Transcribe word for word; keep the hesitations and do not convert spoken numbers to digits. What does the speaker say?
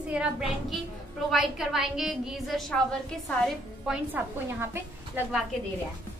सेरा brand की provide करवाएंगे। Geyser shower के सारे पॉइंट्स आपको यहाँ पे लगवा के दे रहे हैं।